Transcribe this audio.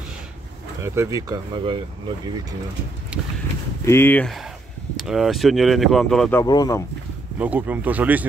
Это Вика, ноги Викина. И сегодня Елена Николаевна дала добро нам. Мы купим тоже лестницу.